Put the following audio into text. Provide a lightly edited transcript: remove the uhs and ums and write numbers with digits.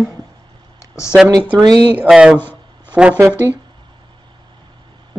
73 of 450.